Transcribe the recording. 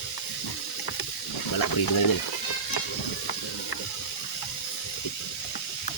Wala, burrito ngayon yan.